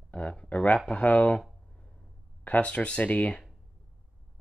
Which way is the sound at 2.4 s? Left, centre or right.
Left.